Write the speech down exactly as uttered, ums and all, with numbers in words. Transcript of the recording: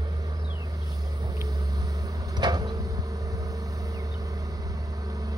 (no speech)